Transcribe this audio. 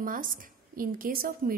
Mask in case of.